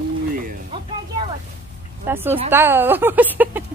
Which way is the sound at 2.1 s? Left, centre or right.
Centre.